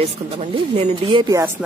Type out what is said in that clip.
వేసుకుందామండి. నేను డిఏపి వేస్తున్నాను.